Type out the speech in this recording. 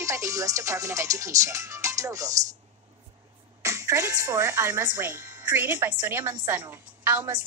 By the U.S. Department of Education. Logos. Credits for Alma's Way, created by Sonia Manzano. Alma's.